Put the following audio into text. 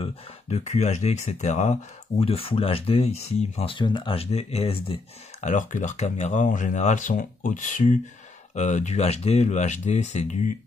de QHD, etc. Ou de Full HD. Ici, ils mentionnent HD et SD. Alors que leurs caméras, en général, sont au-dessus du HD. Le HD, c'est du